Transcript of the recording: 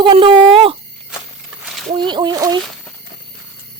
ทุกคนดู อุ๊ยอุ๊ยอุ๊ย